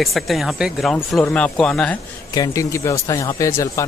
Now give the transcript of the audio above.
देख सकते हैं यहाँ पे ग्राउंड फ्लोर में आपको आना है, कैंटीन की व्यवस्था यहाँ पे है, जलपान।